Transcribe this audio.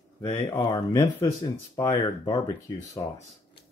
They are Memphis-inspired barbecue sauce.